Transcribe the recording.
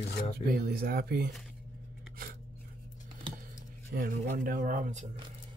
Zappe. Bailey Zappe. And Wan'Dale Robinson.